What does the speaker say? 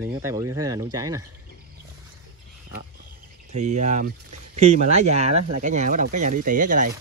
Những cái tay bự như thế này là nuôi trái nè. Đó. Thì khi mà lá già đó là cả nhà bắt đầu cả nhà đi tỉa cho đây.